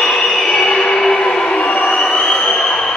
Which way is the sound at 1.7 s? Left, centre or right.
Left.